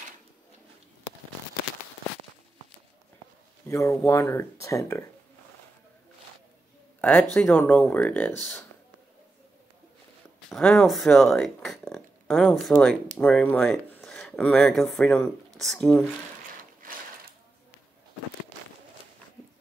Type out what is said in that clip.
Your water tender. I actually don't know where it is. I don't feel like wearing my American Freedom scheme.